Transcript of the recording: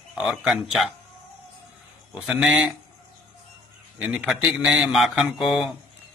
और कंचा। उसने यानी फटिक ने माखन को।